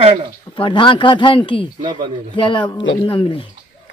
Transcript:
प्रधान कहथन कि न बनेगा। चल न मिली।